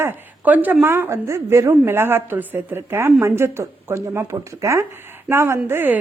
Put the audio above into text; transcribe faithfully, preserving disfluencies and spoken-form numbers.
கொஞ்சமாக வந்து வெறும் மிளகாத்தூள் சேர்த்துருக்கேன், மஞ்சத்தூள் கொஞ்சமாக போட்டிருக்கேன். நான் வந்து.